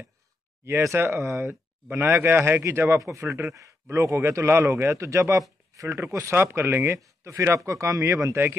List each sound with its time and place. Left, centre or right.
0.7 s speech: right